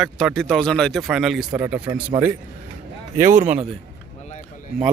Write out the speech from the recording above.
30,000 అయితే ఫైనల్గా ఇస్తారట ఫ్రెండ్స్. మరి ఏ ఊరు మనది?